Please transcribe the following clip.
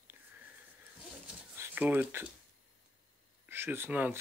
Стоит 16.